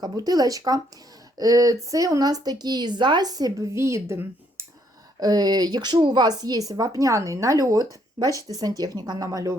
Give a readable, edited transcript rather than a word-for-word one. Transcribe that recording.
Бутилочка. Це у нас такий засіб від, якщо у вас є вапняний нальот, бачите, сантехніка намальована.